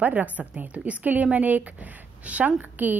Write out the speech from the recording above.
पर रख सकते हैं। तो इसके लिए मैंने एक शंख की